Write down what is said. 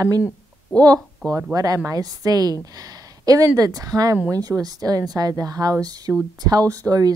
I mean, oh God, what am I saying? Even the time when she was still inside the house, she would tell stories.